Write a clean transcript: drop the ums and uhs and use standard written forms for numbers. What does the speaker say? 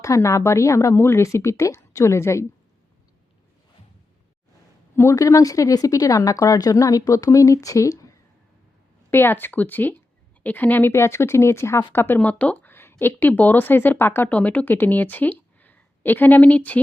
কথা না বাড়িয়ে আমরা মূল রেসিপিতে চলে যাই। মুরগির মাংসের রেসিপিটি রান্না করার জন্য আমি প্রথমেই নিচ্ছি পেঁয়াজ কুচি। এখানে আমি পেঁয়াজ কুচি নিয়েছি হাফ কাপের মতো। একটি বড় সাইজের পাকা টমেটো কেটে নিয়েছি। এখানে আমি নিচ্ছি